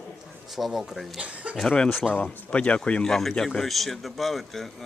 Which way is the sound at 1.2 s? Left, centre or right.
Right.